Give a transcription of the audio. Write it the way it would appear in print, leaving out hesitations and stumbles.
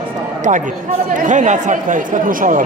კარგი. თქვენ რაც აქ დაიწყეთ მუშაობა.